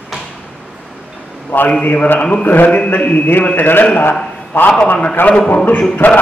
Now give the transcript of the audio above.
ವಾಯುದೇವರ ಅನುಗ್ರಹದಿಂದ ಈ ದೇವತೆಗಳೆಲ್ಲ ಪಾಪವನ್ನು ಕಳೆದುಕೊಂಡು ಶುದ್ಧರ.